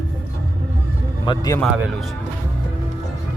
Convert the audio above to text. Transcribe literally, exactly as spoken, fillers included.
મધ્યમાં આવેલું છે.